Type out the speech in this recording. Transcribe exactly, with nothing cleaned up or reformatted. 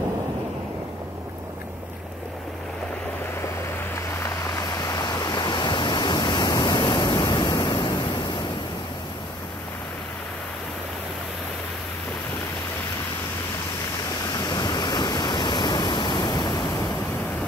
(no speech)